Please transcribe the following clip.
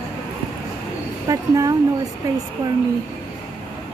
But now, no space for me.